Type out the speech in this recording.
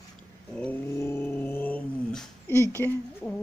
ई क्या?